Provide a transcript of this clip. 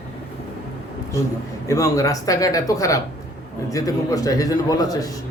এবং রাস্তাঘাট এত খারাপ, যেতে খুব কষ্ট হয়, সেই জন্য বলা হচ্ছে।